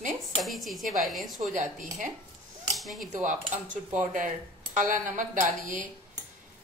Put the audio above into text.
में सभी चीज़ें बैलेंस हो जाती हैं। नहीं तो आप अमचूर पाउडर, काला नमक डालिए।